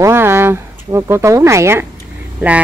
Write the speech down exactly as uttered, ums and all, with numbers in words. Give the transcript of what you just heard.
Của cô Tú này á là.